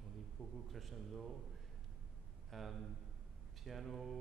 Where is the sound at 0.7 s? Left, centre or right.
Centre.